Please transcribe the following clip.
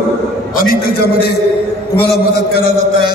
आम्ही त्याच्यामध्ये तुम्हाला मदत करायला तयार.